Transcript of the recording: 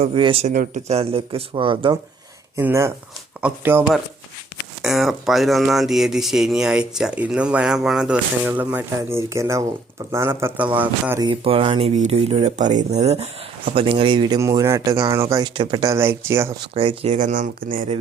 Creation YouTube ചാനലിലേക്ക് സ്വാഗതം. ഇന്ന് ഒക്ടോബർ 11-ാം തീയതി ശനിയാഴ്ച. ഇന്നും വരാൻ പോണ ദിവസങ്ങളിലുമായിട്ട് അറിഞ്ഞിരിക്കേണ്ട പ്രധാനപ്പെട്ട വാർത്ത അറിയിപ്പുകളാണ് ഈ വീഡിയോയിലൂടെ പറയുന്നത്. അപ്പോൾ നിങ്ങൾ ഈ വീഡിയോ മുഴുവനായിട്ട് കാണുക. ഇഷ്ടപ്പെട്ടാൽ ലൈക്ക് ചെയ്യുക, സബ്സ്ക്രൈബ് ചെയ്യുക. നമുക്ക് നേരെ.